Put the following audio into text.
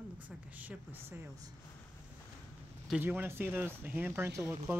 Looks like a ship with sails. Did you want to see those handprints a little closer?